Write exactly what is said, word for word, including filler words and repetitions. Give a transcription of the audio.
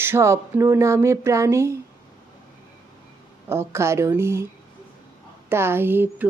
স্বপ্ন নামে প্রাণে, অকারণে তাই।